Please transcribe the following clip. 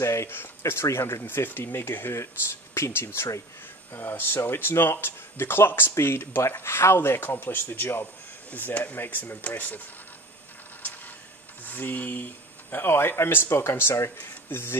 Say, a 350 megahertz Pentium 3. So it's not the clock speed, but how they accomplish the job that makes them impressive. I misspoke, I'm sorry.